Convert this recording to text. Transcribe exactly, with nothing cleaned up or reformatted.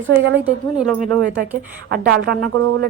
হয়ে গেলেই দেখবেন এলোমেলো হয়ে থাকে। আর ডাল রান্না করবো বলে।